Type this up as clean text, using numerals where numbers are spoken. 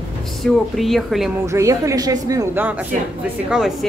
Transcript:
Все, приехали мы уже. Ехали 6 минут, да, Наташа? Засекала 7.